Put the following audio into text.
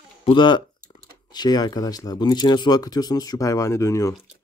Bu da şey arkadaşlar. Bunun içine su akıtıyorsunuz, şu pervane dönüyor.